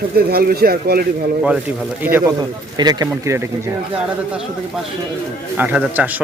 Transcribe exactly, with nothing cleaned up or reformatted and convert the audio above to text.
সবচেয়ে ঝাল বেশি আর কোয়ালিটি ভালো। কোয়ালিটি ভালো। এটা কত? এটা কেমন কি রেটে কিনছেন? আট হাজার চারশো থেকে পাঁচশো। আট হাজার চারশো।